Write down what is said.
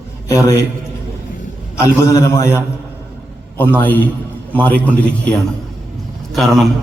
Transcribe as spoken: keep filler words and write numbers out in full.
ഏറെ അത്ഭുതകരമായ ഒന്നായി മാറിക്കൊണ്ടിരിക്കുകയാണ്. കാരണം.